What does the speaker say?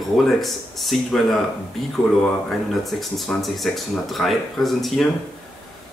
Rolex Sea-Dweller Bicolor 126 603 präsentieren.